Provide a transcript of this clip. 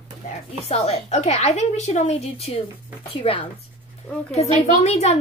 There, you saw it. Okay, I think we should only do two rounds. Okay. Because we've only done